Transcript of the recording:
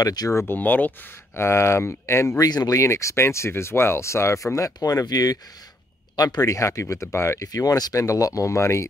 A durable model and reasonably inexpensive as well. So from that point of view, I'm pretty happy with the boat. If you want to spend a lot more money,